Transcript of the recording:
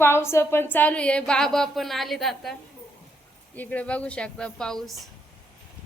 पाऊस पण चालू आहे, बाबा पण आलेत आता. इकडे बघू शकता पाऊस.